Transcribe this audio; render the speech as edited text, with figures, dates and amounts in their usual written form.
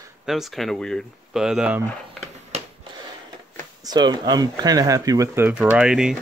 That was kind of weird, but so I'm kind of happy with the variety.